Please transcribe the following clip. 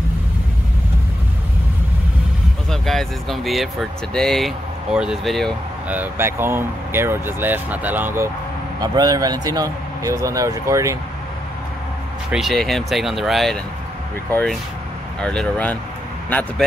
What's up, guys? This is gonna be it for today or this video. Back home, Gabriel just left not that long ago. My brother Valentino, he was the one that was recording. Appreciate him taking on the ride and recording our little run. Not the best.